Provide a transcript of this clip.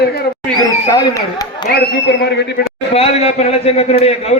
சாலி மாடு மாடு சூப்பர் மாடு வெற்றி பெற்று பாதுகாப்பு நலச்சங்கத்தினுடைய.